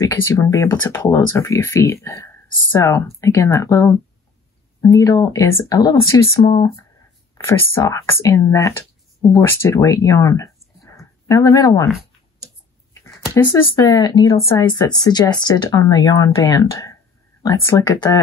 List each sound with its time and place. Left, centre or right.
0.0 s speech: centre
13.3 s speech: centre